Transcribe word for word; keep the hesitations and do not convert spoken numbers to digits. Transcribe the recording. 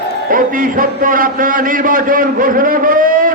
অতি সত্বর আপনারা নির্বাচন ঘোষণা করুন।